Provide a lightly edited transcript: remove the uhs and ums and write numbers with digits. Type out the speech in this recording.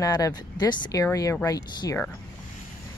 Out of this area right here.